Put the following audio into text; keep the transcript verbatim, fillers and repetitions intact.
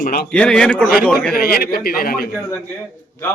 ಏನು ಏನು ಕೊಡ್ಬೇಕು ಅವ್ರಿಗೆ? ಏನು ಕೊಟ್ಟಿದ್ದೀರಾ ನೀವು? ಕೇಳ್ದಂಗೆ.